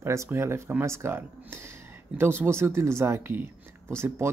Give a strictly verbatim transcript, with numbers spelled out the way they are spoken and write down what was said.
Parece que o relé fica mais caro. Então, se você utilizar aqui, você pode